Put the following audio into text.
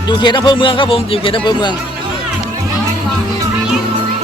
อยู่เขตอำเภอเมืองครับผมอยู่เขตอำเภอเมือง